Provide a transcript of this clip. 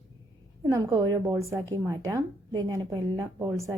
നമുക്ക് ഓരോ ബോൾസാക്കി മാറ്റാം. ഇത് ഞാനിപ്പോൾ എല്ലാം ബോൾസാക്കി.